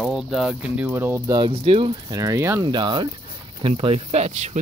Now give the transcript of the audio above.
Old dog can do what old dogs do, and our young dog can play fetch with.